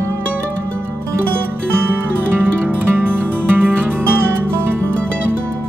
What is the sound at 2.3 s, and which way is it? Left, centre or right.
Music, right.